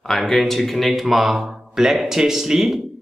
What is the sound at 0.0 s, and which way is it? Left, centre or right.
Speech, centre.